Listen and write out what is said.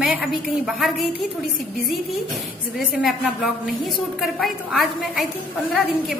मैं अभी कहीं बाहर गई थी, थोड़ी सी बिजी थी, इस वजह से मैं अपना ब्लॉग नहीं शूट कर पाई। तो आज मैं I think 15 दिन के